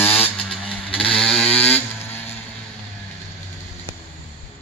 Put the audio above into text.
(no speech)